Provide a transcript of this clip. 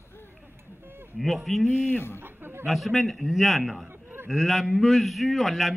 Pour finir, la semaine Niane, la mesure la